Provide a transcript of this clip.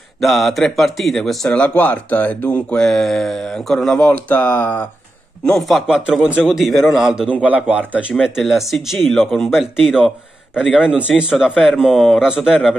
Da tre partite, questa era la quarta, e dunque ancora una volta non fa quattro consecutive Ronaldo, dunque alla quarta ci mette il sigillo con un bel tiro, praticamente un sinistro da fermo rasoterra.